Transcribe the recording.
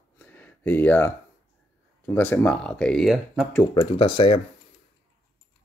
Thì chúng ta sẽ mở cái nắp chụp ra chúng ta xem.